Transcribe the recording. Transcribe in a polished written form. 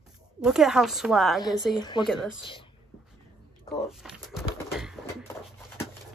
Look at how swag is he. Look at this. Cool.